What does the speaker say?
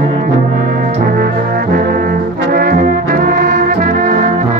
(no speech)